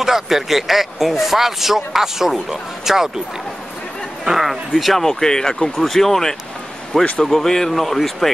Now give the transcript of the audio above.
Perché è un falso assoluto. Ciao a tutti. Diciamo che a conclusione questo governo rispecchia.